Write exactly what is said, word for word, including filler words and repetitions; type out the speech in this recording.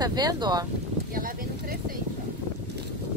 Tá vendo, ó? E ela vem no crescente, ó.